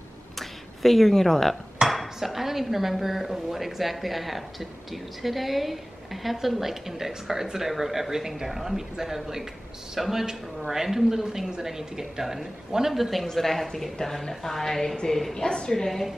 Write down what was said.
Figuring it all out. So I don't even remember what exactly I have to do today. I have the like index cards that I wrote everything down on because I have like so much random little things that I need to get done. One of the things that I have to get done, I did yesterday.